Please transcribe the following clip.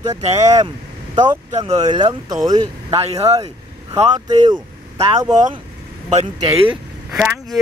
Cho trẻ em, tốt cho người lớn tuổi, đầy hơi, khó tiêu, táo bón, bệnh trĩ, kháng viêm.